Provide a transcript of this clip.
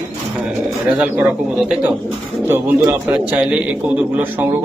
Result করা কবুতর, তাই তো? তো বন্ধুরা, আপনারা চাইলে এই কবুতরগুলো সংগ্রহ।